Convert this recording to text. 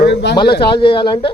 మళ్ళీ చాలు చేయాలంటే.